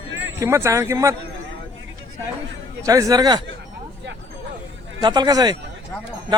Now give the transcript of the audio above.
किंमत सांगा, किंमत. 40,000 का? दाताला कसं आहे?